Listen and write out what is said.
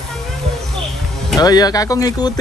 Oh iya, kakak ngikuti.